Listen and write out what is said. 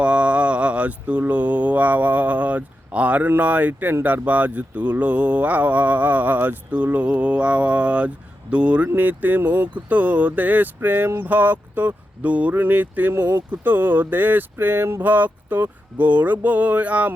আওয়াজ তুলো আওয়াজ, আর নয় টেন্ডারবাজ, তুলো আওয়াজ, তুলো আওয়াজ। দুর্নীতি মুক্ত দেশপ্রেম ভক্ত, দুর্নীতি মুক্ত দেশপ্রেম ভক্ত গড়ব।